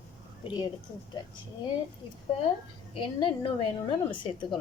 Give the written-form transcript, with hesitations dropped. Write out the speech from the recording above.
இப்படி எடுத்து விட்டாச்சு. இப்போ எண்ணெய் இன்னும் வேணும்னா நம்ம சேர்த்துக்கலாம்.